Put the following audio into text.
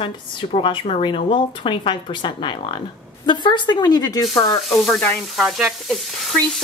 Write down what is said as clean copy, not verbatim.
Superwash merino wool, 25% nylon. The first thing we need to do for our overdyeing project is pre-soak.